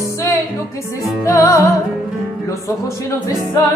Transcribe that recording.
Sé lo que es estar, los ojos llenos de sangre.